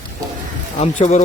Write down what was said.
आमच्याबरोबर.